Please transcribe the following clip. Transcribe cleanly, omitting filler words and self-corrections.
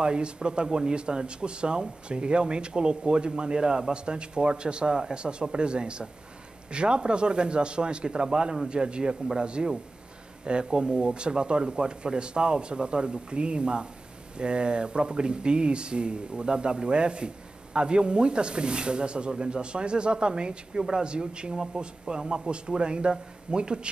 País protagonista na discussão e realmente colocou de maneira bastante forte essa sua presença. Já para as organizações que trabalham no dia a dia com o Brasil, como o Observatório do Código Florestal, Observatório do Clima, o próprio Greenpeace, o WWF, havia muitas críticas a essas organizações exatamente porque o Brasil tinha uma postura ainda muito